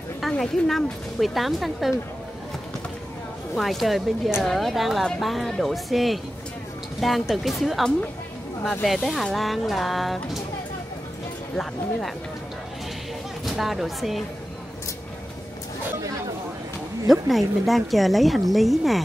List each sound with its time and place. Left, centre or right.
0.4 s speech: centre
3.5 s speech: centre
13.5 s speech: centre
17.1 s speech: centre